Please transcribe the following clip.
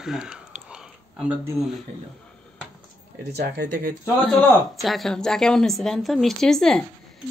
না, আমরা দিমনে খাইলাম। এটি চা খাইতে খাইতে চলো চলো। চা খাও। চা কেমন হয়েছে দেখেন তো, মিষ্টি হয়েছে?